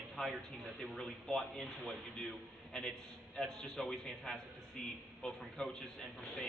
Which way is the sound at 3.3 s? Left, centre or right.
Centre.